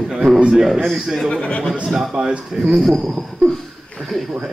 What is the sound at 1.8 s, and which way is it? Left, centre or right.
A man's voice, centre.